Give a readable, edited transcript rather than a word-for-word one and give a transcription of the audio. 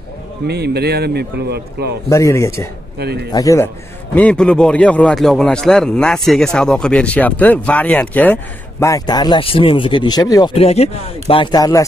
1000, 1,5 ming puli bor, puli. Bir yilgacha. Bir yilgacha. Akalar, 1000 puli borga, hurmatli obunachilar, nasiyaga savdo qilib berishyapti. Variantga bankda aralashtirmaymiz uka deyishyapti. Yo'q turing aka, bankda aralash.